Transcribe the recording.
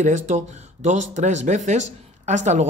Esto 2, 3 veces hasta lograr.